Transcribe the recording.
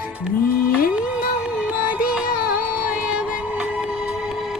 നീ എന്നും മതിയായവൻ.